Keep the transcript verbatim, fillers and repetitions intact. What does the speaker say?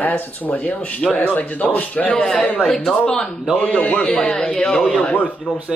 Ask for too much. Yeah, don't stress. Yo, like, just don't, don't stress. You know what I'm saying? Like, like know, know yeah, your worth. Yeah, like, yeah, know your worth. You know what I'm saying?